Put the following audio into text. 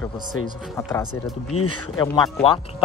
Pra vocês a traseira do bicho é um A4, tá?